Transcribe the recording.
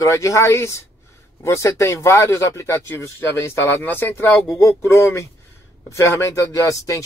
Android raiz. Você tem vários aplicativos que já vem instalado na central, Google Chrome, ferramenta de assistente.